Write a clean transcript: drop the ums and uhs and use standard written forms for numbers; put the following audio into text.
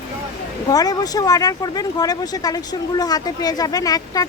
ঘরে বসে অর্ডার করবেন, ঘরে বসে কালেকশনগুলো হাতে পেয়ে যাবেন। একটা।